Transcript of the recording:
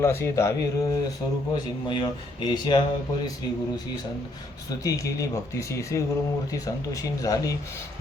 दावीर स्वरूप चिन्मय. ऐशा परी श्री गुरुसी स्तुती केली भक्तीसी. श्री गुरुमूर्ती संतोषी झाली.